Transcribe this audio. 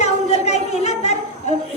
लावून जर काही केलं तर.